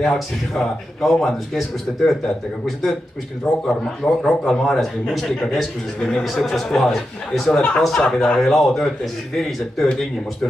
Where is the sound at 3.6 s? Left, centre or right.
Centre.